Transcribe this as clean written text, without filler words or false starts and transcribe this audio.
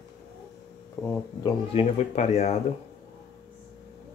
Pronto, o dronezinho já foi pareado.